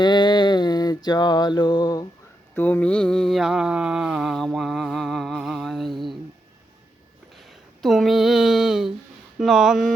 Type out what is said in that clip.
চলো তুমি আমায়। তুমি।